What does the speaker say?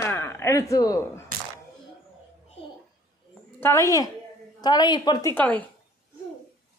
എടുത്തു. കളയേ കളയി, പുറത്തി കളയി.